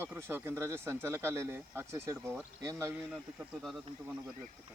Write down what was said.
कृषी सेवा केंद्राचे संचालक आलेले आहे, अक्षय शेठ पवार यांना विनंती करतो, दादा, तुमचं मनोगत व्यक्त करा.